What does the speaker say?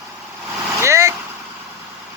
อีก